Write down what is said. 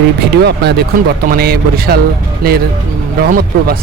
Video আপনারা দেখুন। বর্তমানে বরিশালের রহমতপুর বাস।